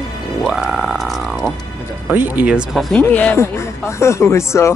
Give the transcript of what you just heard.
Wow. Are your ears popping? Yeah, my ears are popping. We're so